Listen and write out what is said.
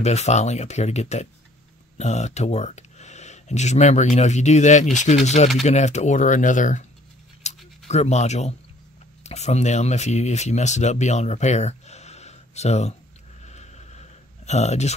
A bit of filing up here to get that to work. And just remember, you know, if you do that and you screw this up, you're going to have to order another grip module from them if you mess it up beyond repair. So just